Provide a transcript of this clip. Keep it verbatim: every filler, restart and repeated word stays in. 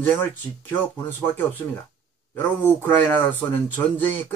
전쟁을 지켜보는 수밖에 없습니다. 여러분, 우크라이나로서는 전쟁이